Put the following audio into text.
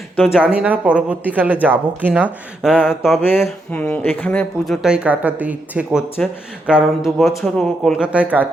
তো জানি না পরবর্তীকালে যাব কি না, তবে এখানে পুজোটাই কাটাতে ইচ্ছে করছে, কারণ 2 বছর ও কলকাতায়।